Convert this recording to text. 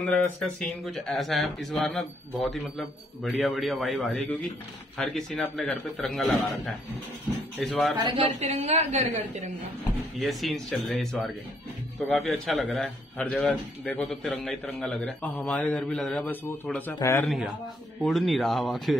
15 अगस्त का सीन कुछ ऐसा है इस बार ना, बहुत ही बढ़िया बढ़िया वाइब आ रही है, क्योंकि हर किसी ने अपने घर पे तिरंगा लगा रखा है इस बार। हर घर तिरंगा, घर घर तिरंगा, ये सीन्स चल रहे हैं इस बार के, तो काफी अच्छा लग रहा है। हर जगह देखो तो तिरंगा ही तिरंगा लग रहा है। और हमारे घर भी लग रहा है, बस वो थोड़ा सा फैर नहीं रहा, उड़ नहीं रहा हवा के।